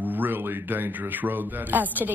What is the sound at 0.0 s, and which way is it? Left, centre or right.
Speech, right.